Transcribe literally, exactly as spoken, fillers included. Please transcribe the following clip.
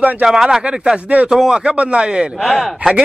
Jaamacadaha ka dhigtaa siddeed iyo toban waa ka badnaayeen.